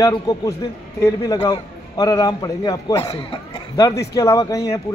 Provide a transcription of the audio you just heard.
यहाँ रुको कुछ दिन, तेल भी लगाओ और आराम पड़ेंगे आपको ऐसे ही। दर्द इसके अलावा कहीं है पूरे?